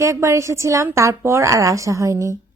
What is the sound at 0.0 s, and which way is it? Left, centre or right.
A woman's voice, right.